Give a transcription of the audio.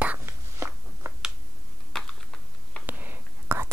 た。こ